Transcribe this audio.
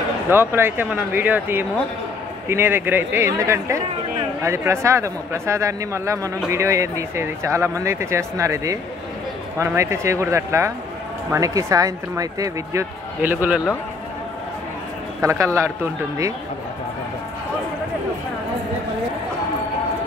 లోపలైతే మనం వీడియో తీయము తినే దగ్గర అయితే, ఎందుకంటే అది ప్రసాదము. ప్రసాదాన్ని మళ్ళీ మనం వీడియో ఏం తీసేది, చాలామంది అయితే చేస్తున్నారు ఇది, మనమైతే చేయకూడదు అట్లా. మనకి సాయంత్రం అయితే విద్యుత్ వెలుగులలో కలకల్లాడుతూ ఉంటుంది.